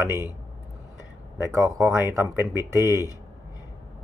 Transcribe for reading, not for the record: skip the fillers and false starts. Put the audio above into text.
นี้ และก็ขอให้ทำเป็นพิธี